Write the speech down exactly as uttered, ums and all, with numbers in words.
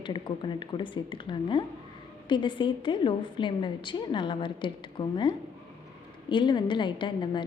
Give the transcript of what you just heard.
Coconut கூட சேர்த்துக்கலாங்க. இப்போ இதை சேர்த்து லோ ஃப்ளேமில் வச்சு நல்லா வறுத்து எடுத்துக்கோங்க. எள்ளு வந்து லைட்டாக இந்த மாதிரி.